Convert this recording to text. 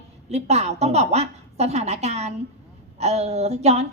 หรือเปล่าต้องบอกว่าสถานการณ์ ย้อน